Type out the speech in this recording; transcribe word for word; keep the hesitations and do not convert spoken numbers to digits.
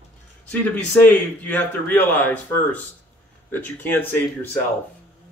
See, to be saved, you have to realize first that you can't save yourself.